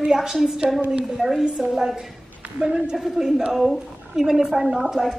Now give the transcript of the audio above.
Reactions generally vary. So like women typically know, even if I'm not like